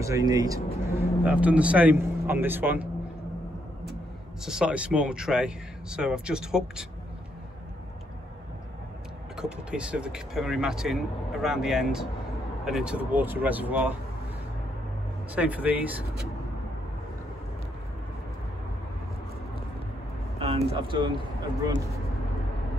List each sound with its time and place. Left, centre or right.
0.0 s speech: centre
4.5 s speech: centre
9.4 s speech: centre
15.3 s speech: centre
20.3 s speech: right